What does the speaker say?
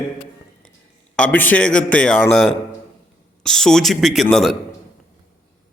അഭിഷേകത്തെയാണ് സൂചിപ്പിക്കുന്നത്.